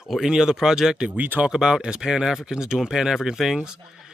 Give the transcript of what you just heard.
Or any other project that we talk about as Pan-Africans doing Pan-African things.